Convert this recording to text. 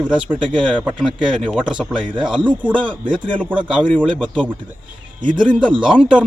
ವಿರಾಜಪೇಟೆಗೆ ಪಟ್ಟಣಕ್ಕೆ ನೀವು water supply ಇದೆ. ಅಲ್ಲೂ ಕೂಡ ಬೇತ್ರಿಯಲ್ಲೂ ಕೂಡ ಕಾವೇರಿ ಹೊಳೆ ಬತ್ತೋಗ್ಬಿಟ್ಟಿದೆ. ಇದರಿಂದ ಲಾಂಗ್ ಟರ್ಮ್.